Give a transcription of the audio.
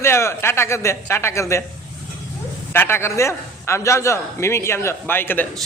દે હવે, ટાટા કર દે, ટાટા કર દે, ટાટા કર દે. આમ જો, આમ જો, મિમી, આમ જો, બાય કર દે.